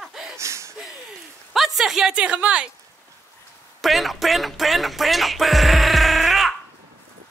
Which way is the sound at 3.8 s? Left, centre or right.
Centre.